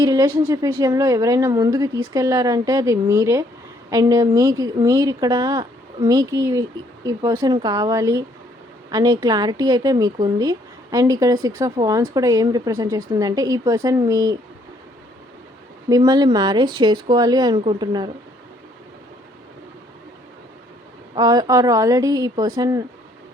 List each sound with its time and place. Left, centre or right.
0.0 s a woman's voice: centre
15.9 s a woman's voice: centre
21.2 s a woman's voice: centre